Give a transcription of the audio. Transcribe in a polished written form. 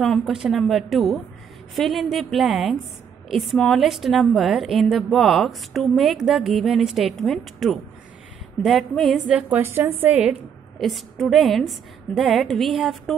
From question number 2, fill in the blanks smallest number in the box to make the given statement true. That means the question said, students, that we have to